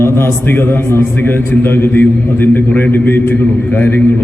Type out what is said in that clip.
നാസ്തികത, നാസ്തിക ചിന്താഗതിയും അതിന്റെ കുറേ ഡിബേറ്റുകളും കാര്യങ്ങളും.